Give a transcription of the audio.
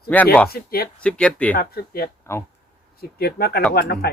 แม่นบ่ 17 17 ติ ครับ 17 เอา 17 มกราคม วันน้องไผ่